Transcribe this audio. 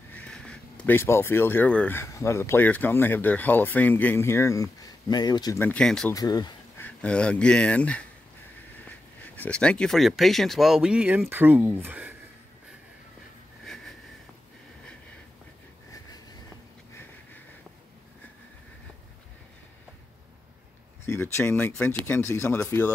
Baseball field here where a lot of the players come. They have their Hall of Fame game here in May, which has been canceled for again. It says, thank you for your patience while we improve. See the chain link fence. You can see some of the field.